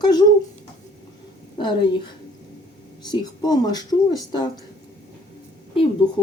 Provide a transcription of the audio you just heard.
Покажу. Зараз їх всіх помащу ось так. І в духовку.